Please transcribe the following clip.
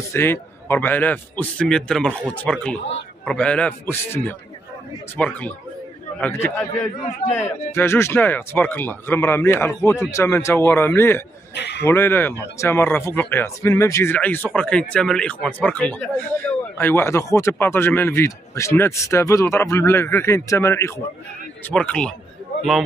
90 4600 درهم الخوت تبارك الله، 4600 تبارك الله. قلت لك فيها جوج ثنايا تبارك الله، غير راه مليح الخوت، والثمن تا هو راه مليح ولا اله الا الله، الثمن راه فوق القياس. فين ما مشيتي لأي سوق راه كاين الثمن الاخوان تبارك الله. اي واحد الخوت يبارطاجي معنا الفيديو باش الناس تستافد وتعرف البلاد كاين الثمن الاخوان تبارك الله. اللهم.